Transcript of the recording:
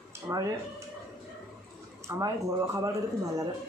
আমার ঘরোয়া খাবার খেতে খুব ভালো লাগে।